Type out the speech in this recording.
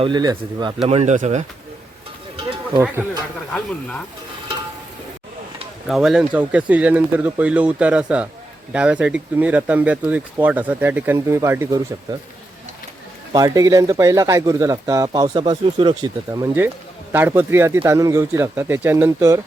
लावलेले असते ते आपला मंडळ सगळा. ओके. गावाल्या चौक्यासून गेल्यानंतर जो पहिलो उतार असा डाव्या साईडीक तुम्ही रतांब्याचो एक स्पॉट असा, त्या ठिकाणी तुम्ही पार्टी करू शकता. पार्टी गेल्यानंतर पहिला काय करूचा लागता? पावसापासून सुरक्षितता, म्हणजे ताडपत्री आधी ताणून घेऊची लागता. त्याच्यानंतर.